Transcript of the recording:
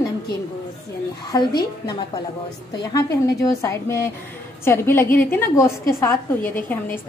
नमकीन गोश्त, यानी हल्दी नमक वाला गोश्त। तो यहाँ पे हमने जो साइड में चर्बी लगी रहती है ना गोश्त के साथ, तो ये देखिए हमने इस